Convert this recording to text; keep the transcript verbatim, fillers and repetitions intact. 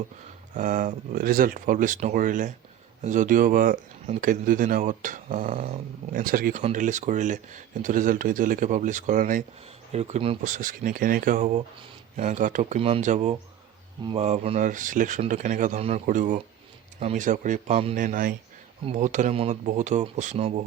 Result publish নকৰিলে। যদিও বা দুদিন আগত এনচাৰ কীখন ৰিলিজ কৰিলে, কিন্তু ৰিজাল্টটো এতিয়ালৈকে পাব্লিছ কৰা নাই। ৰিক্ৰুইটমেণ্ট প্ৰচেছখিনি কেনেকৈ হ'ব, কাট অফ কিমান যাব বা আপোনাৰ চিলেকশ্যনটো কেনেকুৱা ধৰণৰ কৰিব, আমি চাকৰি পাম নে নাই, বহুতৰে মনত বহুতো প্ৰশ্ন, বহু।